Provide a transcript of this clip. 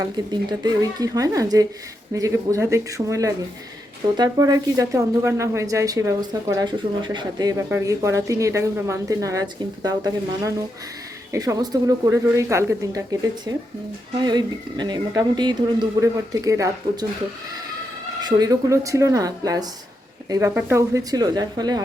কালকের দিনটাতে ওই কি হয় না যে নিজেকে বোঝাতে একটু সময় লাগে। তো তারপর আর কি যাতে অন্ধকার না হয়ে যায় সে ব্যবস্থা করা, শ্বশুরমশাইয়ের সাথে ব্যাপার ইয়ে করা, তিনি এটাকে মানতে নারাজ কিন্তু তাও তাকে মানানো, এই সমস্তগুলো করে টোরেই কালকের দিনটা কেটেছে। হয় ওই মানে মোটামুটি ধরুন দুপুরের পর থেকে রাত পর্যন্ত শরীরও কুলোচ্ছিল না, প্লাস এই ব্যাপারটাও হয়েছিল, যার ফলে।